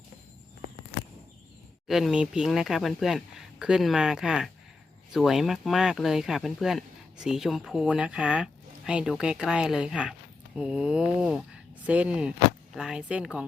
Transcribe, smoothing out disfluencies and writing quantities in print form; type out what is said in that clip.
เกินมีพิงค์นะคะเพื่อนๆขึ้นมาค่ะ สวยมากๆเลยค่ะเพื่อนๆสีชมพูนะคะ ให้ดูใกล้ๆเลยค่ะโอ้เส้นลายเส้นของ